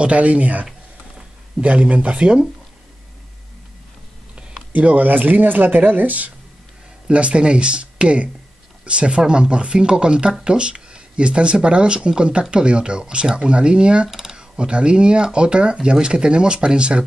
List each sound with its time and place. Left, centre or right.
0.0 s speech: right
4.7 s speech: right
7.1 s speech: right
14.0 s speech: centre
14.3 s speech: right